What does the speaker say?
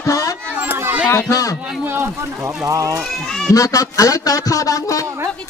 ខ ខ មកកឥឡូវកខដល់ង។